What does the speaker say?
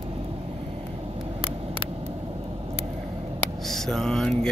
Sun.